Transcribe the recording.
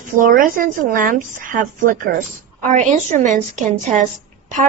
Fluorescent lamps have flickers. Our instruments can test.